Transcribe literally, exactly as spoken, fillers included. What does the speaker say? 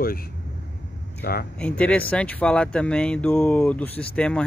Hoje. Tá? É interessante falar também do, do sistema.